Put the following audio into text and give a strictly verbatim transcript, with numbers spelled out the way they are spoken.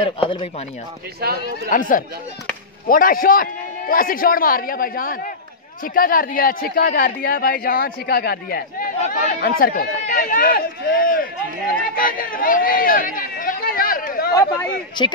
आदिल भाई पानी यार। Ansar, what a shot, classic shot मार दिया भाईजान, छिक्का कर दिया है, छिक्का कर दिया है भाईजान, छिक्का कर दिया है अंसर को। छिक्का।